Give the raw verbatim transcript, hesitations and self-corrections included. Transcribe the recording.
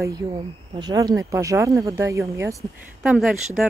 Пожарный, пожарный водоем, ясно. Там дальше дорога.